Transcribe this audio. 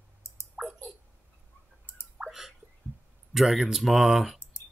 Dragon's Maw.